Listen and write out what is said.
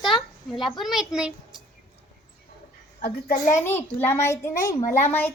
मला पण माहित नाही. अगं कल्याणी, तुला माहिती नाही, मला माहिती.